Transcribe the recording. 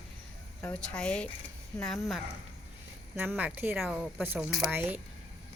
เราใช้ น้ำหมักที่เราผสมไว้